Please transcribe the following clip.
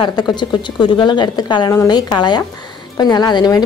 കറുത്ത കൊച്ചു കൊച്ചു കുരുകൾ എടുത്ത് കളയണമെന്നുണ്ടെങ്കിൽ കളയാം. അപ്പം ഞാൻ അതിന് വേണ്ടി.